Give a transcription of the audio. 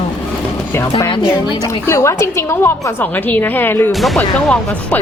เดี๋ยวแป๊บนึง หรือว่าจริง ๆ ต้อง warm ก่อน 2 นาทีนะแฮลืมต้องเปิดเครื่อง warm ก่อนเปิด